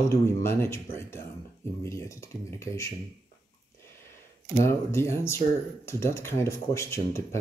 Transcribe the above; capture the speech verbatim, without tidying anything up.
How do we manage breakdown in mediated communication? Now, the answer to that kind of question depends.